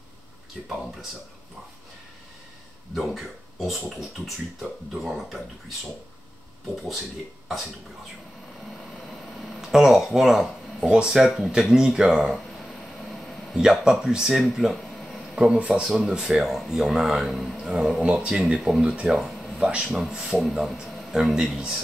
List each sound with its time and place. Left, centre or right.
0.6 s speech: centre
2.9 s speech: centre
9.4 s speech: centre
12.6 s a sound: centre
13.6 s speech: centre
15.4 s speech: centre
19.0 s a sound: centre
19.7 s speech: centre